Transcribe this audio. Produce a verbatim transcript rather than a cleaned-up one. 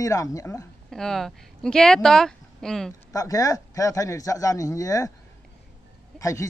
Ram ni la. Oh, hingke to. Ta khe thai thai ni cha jani hiye phai phi.